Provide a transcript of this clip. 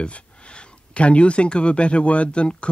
Can you think of a better word than